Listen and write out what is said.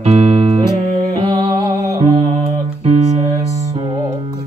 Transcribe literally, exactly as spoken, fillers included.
Re, te, ac, sesso.